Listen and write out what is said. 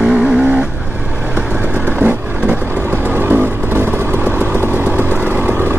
(no speech)